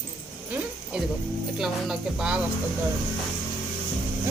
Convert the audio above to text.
ఇదిగో ఇట్లా ఉండకి బాగా వస్తుంది చూడండి.